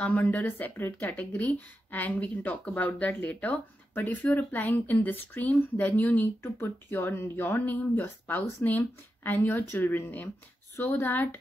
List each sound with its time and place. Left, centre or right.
0.0 s speech: left